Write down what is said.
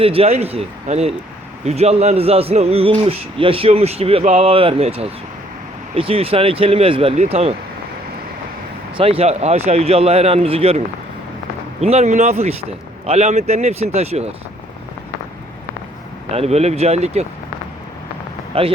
Cahil ki hani Yüce Allah'ın rızasına uygunmuş, yaşıyormuş gibi bir hava vermeye çalışıyor. 2-3 tane kelime ezberliyor, tamam. Sanki haşa Yüce Allah her anımızı görmüyor. Bunlar münafık işte. Alametlerin hepsini taşıyorlar. Yani böyle bir cahillik yok. Herkes